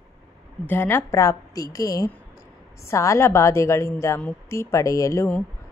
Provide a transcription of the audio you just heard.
ಧನಪ್ರಾಪ್ತಿಗೆ, ಸಾಲಬಾಧೆಗಳಿಂದ ಮುಕ್ತಿ ಪಡೆಯಲು.